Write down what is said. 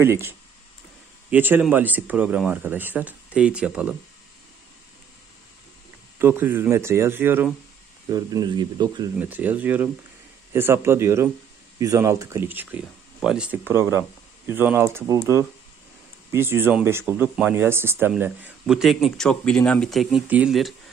Klik. Geçelim balistik programı arkadaşlar. Teyit yapalım. 900 metre yazıyorum. Gördüğünüz gibi 900 metre yazıyorum. Hesapla diyorum. 116 klik çıkıyor. Balistik program 116 buldu. Biz 115 bulduk manuel sistemle. Bu teknik çok bilinen bir teknik değildir.